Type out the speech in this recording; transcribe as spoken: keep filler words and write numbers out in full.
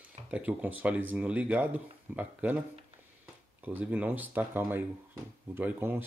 Tá aqui o consolezinho ligado, bacana. Inclusive não está, calma aí, o, o Joy-Con.